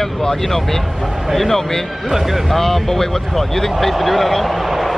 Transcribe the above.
Vlog, you know me. You know me. We look good. But wait, what's it called? You think Faith can do it at all?